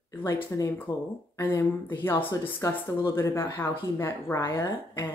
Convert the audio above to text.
Liked the name Cole. And then he also discussed a little bit about how he met Ryah.